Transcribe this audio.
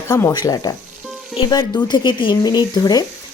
মশলাটা। এবার 2 থেকে 3 মিনিট ধরে।